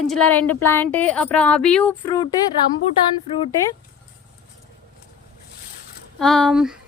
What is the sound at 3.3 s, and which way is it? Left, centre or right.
Speech, centre.